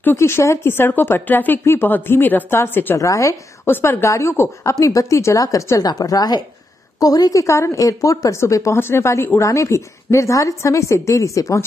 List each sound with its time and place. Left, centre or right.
0.0 s speech: left
3.0 s a woman's voice: left
3.6 s a woman's voice: left
5.9 s a woman's voice: left